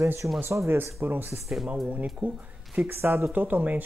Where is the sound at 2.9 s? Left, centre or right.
Right.